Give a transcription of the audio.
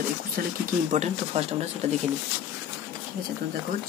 21 সালে কী কী ইম্পর্টেন্ট, তো ফার্স্ট আমরা সেটা দেখে নিই, ঠিক আছে। তো দেখো,